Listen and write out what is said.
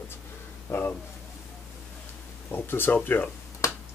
I hope this helped you out.